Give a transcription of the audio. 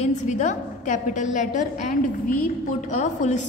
Begins with a capital letter and we put a full.